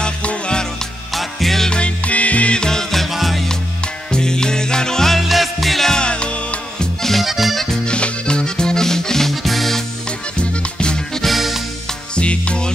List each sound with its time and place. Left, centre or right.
0.0 s music: left
1.1 s music: centre
1.7 s music: left
2.5 s music: centre
3.1 s music: centre
4.1 s music: centre
5.1 s music: centre
5.9 s music: left
7.0 s music: centre
7.8 s music: left
9.3 s music: centre
10.3 s music: left
11.2 s music: centre
12.2 s music: left